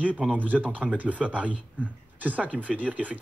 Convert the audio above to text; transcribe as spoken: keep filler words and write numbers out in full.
Pendant que vous êtes en train de mettre le feu à Paris. C'est ça qui me fait dire qu'effectivement,